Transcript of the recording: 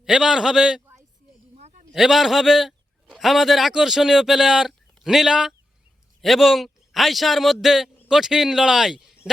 এবার হবে আমাদের আকর্ষণীয় প্লেয়ার নীলা এবং আয়শার মধ্যে কঠিন লড়াই।